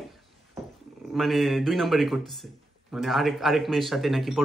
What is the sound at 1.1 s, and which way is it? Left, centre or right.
Speech, centre.